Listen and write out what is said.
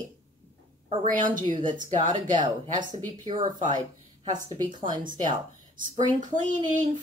Around you that's got to go. It has to be purified, has to be cleansed out. Spring cleaning.